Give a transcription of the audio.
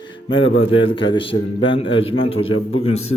Merhaba değerli kardeşlerim, ben Ercüment Hoca. Bugün